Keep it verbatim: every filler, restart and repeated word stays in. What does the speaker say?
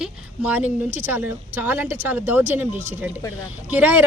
Morning నుంచి చాలా చాలా అంటే చాలా దౌర్జన్యం చేసిరండి. కిరాయి.